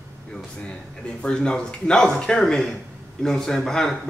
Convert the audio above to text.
You know what I'm saying? And then first, I was a cameraman. You know what I'm saying? Behind.